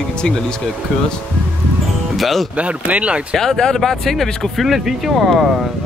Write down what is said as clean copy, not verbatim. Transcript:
Ting, der lige skal køres. Hvad? Hvad har du planlagt? Jeg havde bare tænkt, at vi skulle filme lidt video og.